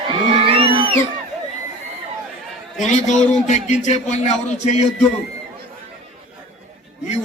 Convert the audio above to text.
3000 మంది కుల గౌరవం తగ్గించే పనులు ఎవరు చేయొద్దు. ఈ.